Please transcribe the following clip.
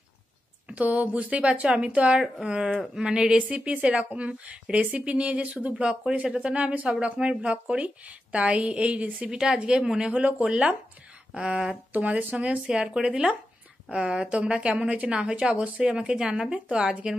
তো বুঝতেই পারছো, আমি তো আর মানে রেসিপি সেরকম রেসিপি নিয়ে যে শুধু ভ্লগ করি সেটা তো না, আমি সব রকমের ভ্লগ করি। তাই এই রেসিপিটা আজকে মনে হলো করলাম, তোমাদের সঙ্গে শেয়ার করে দিলাম। তোমরা কেমন হয়েছে না হয়েছে অবশ্যই আমাকে জানাবে। তো আজকের।